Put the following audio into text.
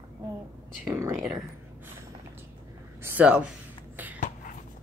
Tomb Raider. So,